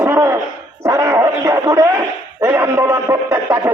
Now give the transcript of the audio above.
শুরু, সারা হলদিয়া জুড়ে এই আন্দোলন প্রত্যেকটা।